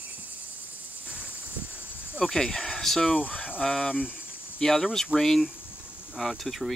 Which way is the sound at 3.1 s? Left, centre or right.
Left.